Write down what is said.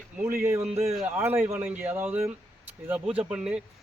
மூலிகை வந்து ஆணை வணங்கி, அதாவது இதை பூஜை பண்ணி.